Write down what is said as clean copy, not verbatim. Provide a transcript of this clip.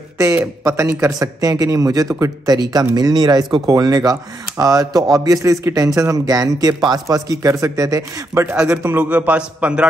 पता नहीं कर सकते हैं कि नहीं, मुझे तो कोई तरीका मिल नहीं रहा इसको खोलने का। तो ऑब्वियसली इसकी टेंशन हम गैन के पास पास की कर सकते थे, बट अगर तुम लोगों के पास 15